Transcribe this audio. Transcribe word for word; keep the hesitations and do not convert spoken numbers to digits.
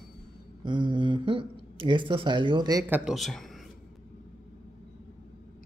Uh-huh. Esta salió de catorce.